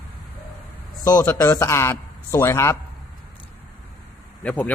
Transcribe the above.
โซ่สเตอร์สะอาดสวยครับ เดี๋ยวผมจะ